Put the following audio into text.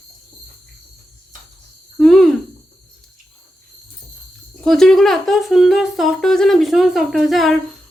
কচুরিগুলো এত সুন্দর সফট হয়েছে না, ভীষণ সফট হয়েছে। আর